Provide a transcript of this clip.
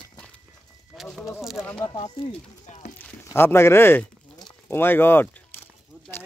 আপনাকে রে, ও মাই গড।